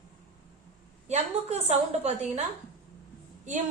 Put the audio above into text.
எம்முக்கு sound பார்த்தீங்கன்னா இம்.